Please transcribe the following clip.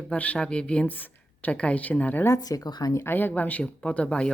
W Warszawie, więc czekajcie na relacje, kochani. A jak Wam się podobają